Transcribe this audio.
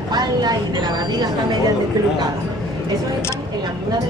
Espalda y de la barriga está media despelucada. Esos están en la muda de